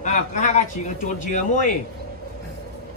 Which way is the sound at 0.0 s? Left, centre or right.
Left.